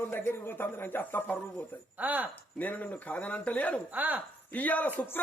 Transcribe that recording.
దగ్గరికి పోతాను అంటే అట్లా పరువు పోతుంది. నేను నిన్ను కాదనంటలేను. ఇవాళ శుక్ర.